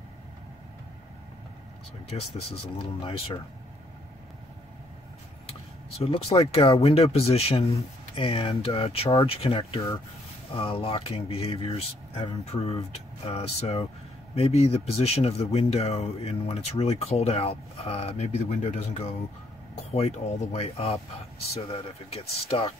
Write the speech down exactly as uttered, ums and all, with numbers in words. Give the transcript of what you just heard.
So I guess this is a little nicer. So it looks like uh, window position and uh, charge connector uh, locking behaviors have improved. Uh, so maybe the position of the window in when it's really cold out, uh, maybe the window doesn't go quite all the way up, so that if it gets stuck,